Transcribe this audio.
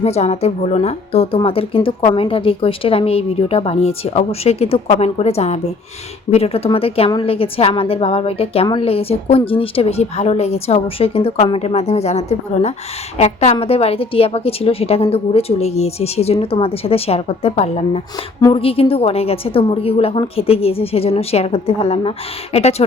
জানাতে ভুলো না। তো তোমাদের কিন্তু কমেন্ট আর রিকোয়েস্টের আমি এই ভিডিওটা বানিয়েছি, অবশ্যই কিন্তু কমেন্ট করে জানাবে ভিডিওটা তোমাদের কেমন লেগেছে, আমাদের বাবার বাড়িটা কেমন লেগেছে, কোন জিনিসটা বেশি ভালো লেগেছে, অবশ্যই কিন্তু কমেন্টের মাধ্যমে জানাতে ভুলো না। একটা আমাদের বাড়িতে টিয়া পাখি ছিল, সেটা কিন্তু ঘুরে চলে গিয়েছে, সেজন্য তোমাদের সাথে শেয়ার করতে পারলাম না। মুরগি কিন্তু অনেক গেছে, তো মুরগিগুলো এখন খেতে গিয়েছে, সেজন্য শেয়ার করতে পারলাম না। এটা।